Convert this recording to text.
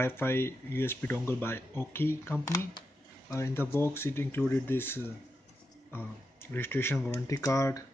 Wi-Fi USB dongle by Aukey company. In the box it included this registration warranty card.